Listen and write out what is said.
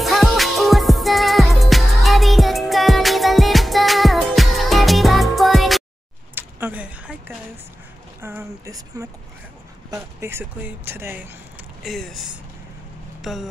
Oh, what's up? Every good girl needs a little thug. Every black boy. Okay, hi guys. It's been like a while, but basically today is the